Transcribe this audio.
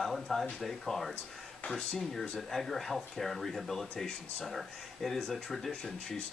Valentine's Day cards for seniors at Egger Healthcare and Rehabilitation Center. It is a tradition she